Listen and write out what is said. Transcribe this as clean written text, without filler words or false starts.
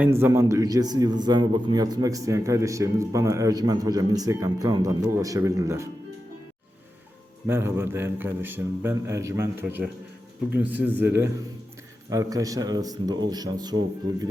Aynı zamanda ücretsiz yıldızname bakımı yaptırmak isteyen kardeşlerimiz bana Ercüment Hocam Instagram kanalından da ulaşabilirler. Merhaba değerli kardeşlerim, ben Ercüment Hoca. Bugün sizlere arkadaşlar arasında oluşan soğukluğu